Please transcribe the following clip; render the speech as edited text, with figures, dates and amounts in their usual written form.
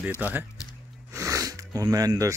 देता है। और मैं अंदर।